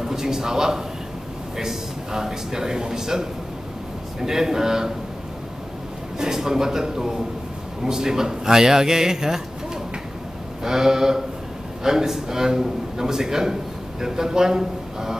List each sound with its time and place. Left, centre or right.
0.0 s a sound: centre
1.6 s a man's voice: centre
6.1 s a man's voice: centre
10.6 s a man's voice: centre